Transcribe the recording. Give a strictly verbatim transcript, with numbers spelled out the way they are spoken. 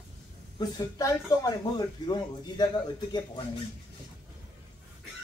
그 석 달 동안에 먹을 비료는 어디다가 어떻게 보관하느냐.